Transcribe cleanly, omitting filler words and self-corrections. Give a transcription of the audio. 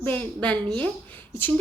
benliğe içinde.